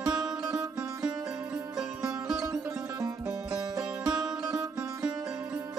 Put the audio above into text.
(no speech)